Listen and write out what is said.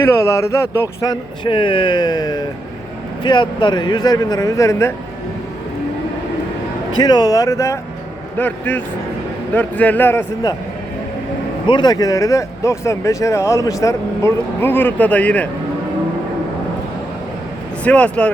Kiloları da 90 fiyatları 100'er bin lira üzerinde. Kiloları da 400 450 arasında. Buradakileri de 95'e almışlar. Bu grupta da yine Sivaslı.